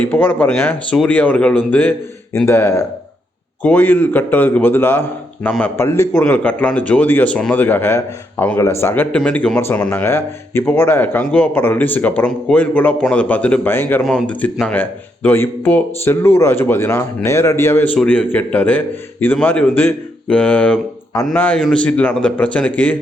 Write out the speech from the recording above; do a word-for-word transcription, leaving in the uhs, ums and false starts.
இப்போ கூட பாருங்கள், சூர்யா அவர்கள் வந்து இந்த கோயில் கட்டுறதுக்கு பதிலாக நம்ம பள்ளிக்கூடங்கள் கட்டலான்னு ஜோதிகா சொன்னதுக்காக அவங்கள சகட்டு மேனிக்கு விமர்சனம் பண்ணாங்க. இப்போ கூட கங்குவா படம் ரிலீஸுக்கு அப்புறம் கோயிலுக்குள்ளே போனதை பார்த்துட்டு பயங்கரமாக வந்து திட்டினாங்க. இதோ இப்போது செல்லூர் ராஜு பார்த்தீங்கன்னா நேரடியாகவே சூர்யா கேட்டார், இது மாதிரி வந்து அண்ணா யூனிவர்சிட்டியில் நடந்த பிரச்சனைக்கு.